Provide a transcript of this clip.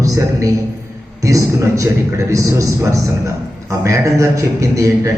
ప్రొఫెసర్ని తీసుకుని వచ్చారు ఇక్కడ రిసోర్స్ పర్సన్గా. ఆ మేడం గారు చెప్పింది ఏంటంటే,